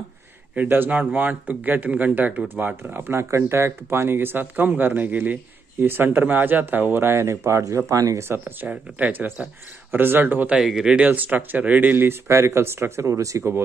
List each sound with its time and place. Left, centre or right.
0.7 s speech: right
2.8 s speech: right
3.2 s speech: right
8.6 s speech: right
9.8 s speech: right
10.6 s speech: centre
11.1 s speech: right
12.3 s speech: right